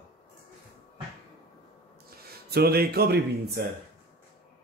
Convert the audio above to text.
Sono dei copripinze.